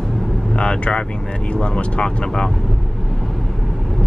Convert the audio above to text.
Driving that Elon was talking about.